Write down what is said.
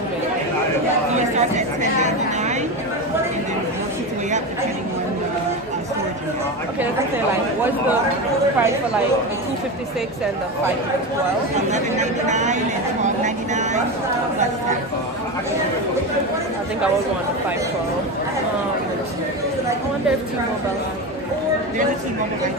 So it starts at $10.99 and then works its way up depending on the storage you have. Okay, that's what I'm saying. Like, what's the price for like the 256 and the 512? $11.99 and $12.99 plus tax. I think I would want the 512. I wonder if T-Mobile has it. There's a T-Mobile right